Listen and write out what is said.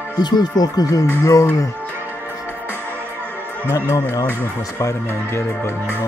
This one's focusing on Norman. Not Norman Osborn from Spider-Man, get it, but